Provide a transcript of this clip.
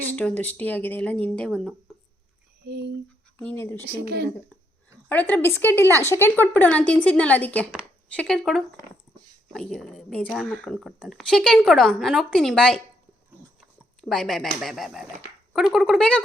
ಎಷ್ಟೊಂದು ದೃಷ್ಟಿಯಾಗಿದೆ ಎಲ್ಲ ನಿಂದೇ ಒಂದು. ನೀನೇ ದೃಷ್ಟಿ ಮಾಡಿರೋದು. ಅವಳ ಹತ್ರ ಬಿಸ್ಕೆಟ್ ಇಲ್ಲ, ಸೆಕೆಂಡ್ ಕೊಟ್ಬಿಡು. ನಾನು ತಿನ್ಸಿದ್ನಲ್ಲ ಅದಕ್ಕೆ. ಸೆಕೆಂಡ್ ಕೊಡು. ಅಯ್ಯೋ, ಬೇಜಾರು ಮಾಡ್ಕೊಂಡು ಕೊಡ್ತಾನೆ. ಸೆಕೆಂಡ್ ಕೊಡು, ನಾನು ಹೋಗ್ತೀನಿ. ಬಾಯ್ ಬಾಯ್ ಬಾಯ್ ಬಾಯ್ ಬಾಯ್ ಬಾಯ್ ಬಾಯ್ ಬಾಯ್. ಕೊಡು ಕೊಡು ಕೊಡು, ಬೇಗ.